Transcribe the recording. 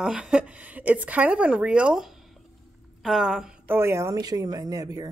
It's kind of unreal. Oh yeah, let me show you my nib here.